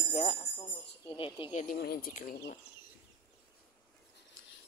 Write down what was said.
Aku masuk di D3 di Magic 5.